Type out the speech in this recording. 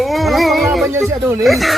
Walang panglaban yan si Adonis.